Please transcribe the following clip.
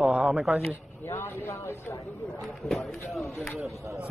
哦，好，没关系。你要120。